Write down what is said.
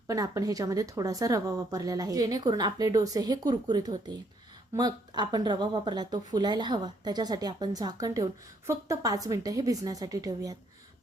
पण आपण ह्याच्यामध्ये थोडासा रवा वापरलेला आहे, जेणेकरून आपले डोसे हे कुरकुरीत होते. मग आपण रवा वापरला तो फुलायला हवा, त्याच्यासाठी आपण झाकण ठेवून फक्त 5 मिनटं हे भिजण्यासाठी ठेवूयात.